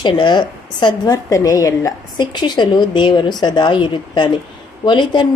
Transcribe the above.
ಸದ್ವರ್ತನೆಯಲ್ಲ. ಶಿಕ್ಷಿಸಲು ದೇವರು ಸದಾ ಇರುತ್ತಾನೆ. ಒಳಿತನ್ನು.